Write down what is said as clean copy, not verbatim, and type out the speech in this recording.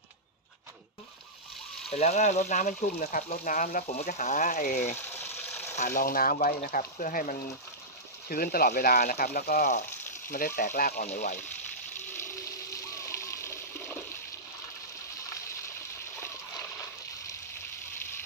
เสร็จแล้วก็รดน้ำให้ชุ่มนะครับรดน้ำแล้วผมก็จะหาไอ้ ถาดรองน้ำไว้นะครับ เพื่อให้มัน ชื้นตลอดเวลานะครับ แล้วก็ไม่ได้แตกรากอ่อนไวๆ